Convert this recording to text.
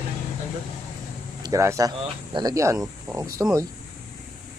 Grasa. Oo. Lalagyan. Kung gusto mo eh.